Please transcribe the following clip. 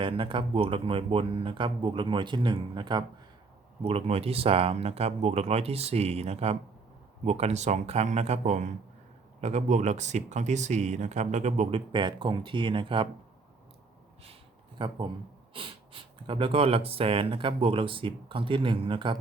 นนะครับบวกหลักหน่วยบนนะครับ บวกหลักหน่วยที่1นะครับ บวกหลักหน่วยที่3นะครับ บวกหลักร้อยที่4นะครับ บวกกัน 2 ครั้งนะครับผม แล้วก็บวกหลัก 10 ครั้งที่4นะครับ แล้วก็บวกด้วย 8 คงที่นะครับ นะครับผม นะครับแล้วก็หลักแสนนะครับ บวกหลัก 10 ครั้งที่1นะครับ